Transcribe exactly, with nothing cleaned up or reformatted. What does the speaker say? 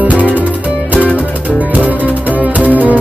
(no speech)